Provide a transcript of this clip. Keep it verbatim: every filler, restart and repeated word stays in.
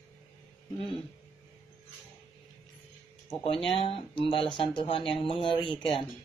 Hmm. Pokoknya pembalasan Tuhan yang mengerikan.